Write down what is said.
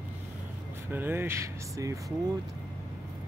Fresh seafood.